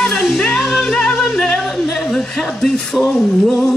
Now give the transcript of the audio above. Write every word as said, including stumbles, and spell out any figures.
I never, never, never, never had before.